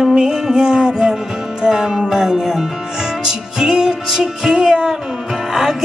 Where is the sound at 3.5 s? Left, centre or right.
Centre.